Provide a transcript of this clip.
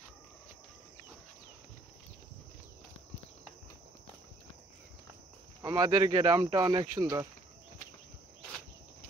আমাদের গ্রামটা অনেক সুন্দর।